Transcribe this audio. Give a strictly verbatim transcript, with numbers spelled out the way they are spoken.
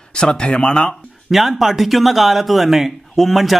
ശ്രദ്ധേയമാണ്. ഞാൻ പഠിക്കുന്ന കാലത്ത് തന്നെ ഉമ്മൻചാണ്ടി.